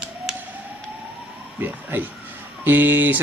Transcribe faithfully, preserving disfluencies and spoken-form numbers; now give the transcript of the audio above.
Bien, ahí. Y se